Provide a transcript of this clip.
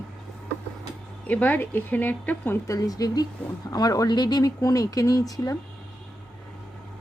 এবার এখানে একটা 45 ডিগ্রি কোণ, আমার অলরেডি আমি কোণ এঁকে নিয়েছিলাম।